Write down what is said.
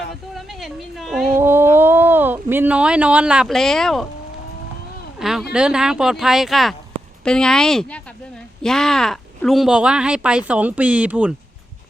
ประตูแล้วไม่เห็นมีน้อย โอ้มินน้อยนอนหลับแล้ว เอาเดินทางปลอดภัยค่ะ เป็นไง ย่ากลับด้วยไหม ย่าลุงบอกว่าให้ไป2 ปีพุ่น